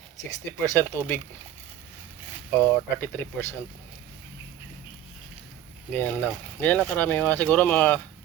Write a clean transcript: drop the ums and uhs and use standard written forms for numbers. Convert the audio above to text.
60% tubig or 33%. Ganyan lang. Ganyan lang karami. Mga siguro mga